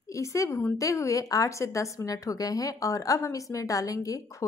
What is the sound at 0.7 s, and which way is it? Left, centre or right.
A woman's voice, left.